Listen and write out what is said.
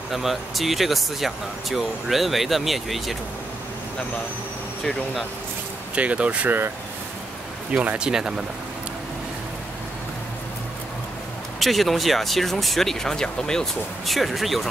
那么基于这个思想呢，就人为的灭绝一些种族。那么最终呢，这个都是用来纪念他们的。这些东西啊，其实从学理上讲都没有错，确实是优生。